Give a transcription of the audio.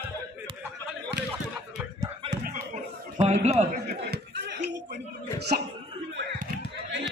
5 love.